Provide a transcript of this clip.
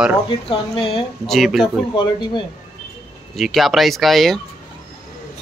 Rocket कान में है। जी बिल्कुल। फुल क्वालिटी में। जी क्या प्राइस का है ये?